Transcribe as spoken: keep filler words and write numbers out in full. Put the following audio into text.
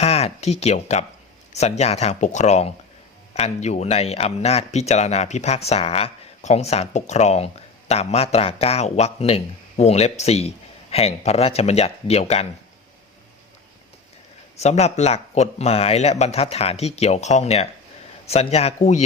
าทที่เกี่ยวกับสัญญาทางปกครอง อันอยู่ในอำนาจพิจารณาพิพากษาของศาลปกครองตามมาตรา เก้า วรรคหนึ่ง วงเล็บ สี่ แห่งพระราชบัญญัติเดียวกัน สำหรับหลักกฎหมายและบรรทัดฐานที่เกี่ยวข้องเนี่ย สัญญากู้ยืม